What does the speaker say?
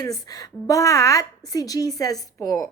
But si Jesus po.